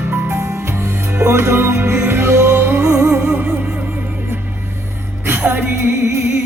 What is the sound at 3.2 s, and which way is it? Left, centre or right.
Music, right.